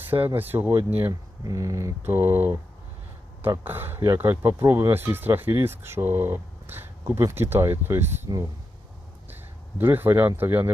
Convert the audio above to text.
Все на сьогодні. То так, як кажуть, попробуємо на свій страх і риск, що купив в Китаї. Тобто, ну, других варіантів я не.